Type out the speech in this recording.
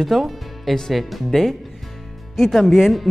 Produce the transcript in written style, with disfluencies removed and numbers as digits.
Digital, SD, y también.